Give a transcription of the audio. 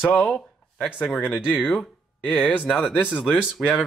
So, next thing we're gonna do is, now that this is loose, we have